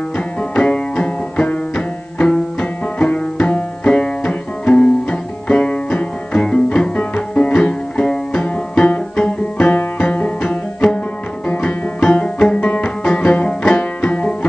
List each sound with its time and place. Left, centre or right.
0.4 s music: left
10.4 s music: left
12.0 s music: left